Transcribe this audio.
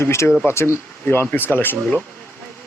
20 টাকা করে পাচ্ছেন এই ওয়ান পিস কালেকশনগুলো।